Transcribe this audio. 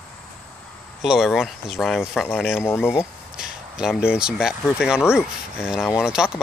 Hello everyone, this is Ryan with Frontline Animal Removal, and I'm doing some bat proofing on the roof, and I want to talk about